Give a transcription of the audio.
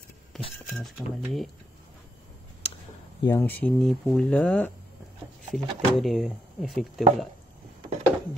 Okey, kita masukkan balik. Yang sini pula filter dia, filter pula.